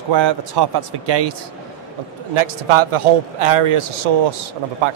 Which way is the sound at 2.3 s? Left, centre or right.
Right.